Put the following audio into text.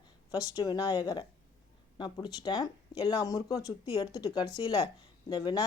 First விநாயகரை நான் பிடிச்சிட்டேன். எல்லா முறுக்கும் சுற்றி எடுத்துகிட்டு கடைசியில் இந்த.